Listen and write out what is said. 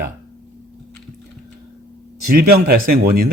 질병 발생 원인을